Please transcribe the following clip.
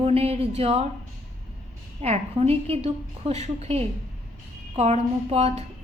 জীবনের জ্বর? এখনই কি দুঃখ সুখে কর্মপথ?